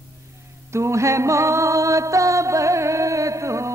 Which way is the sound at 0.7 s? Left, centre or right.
Right.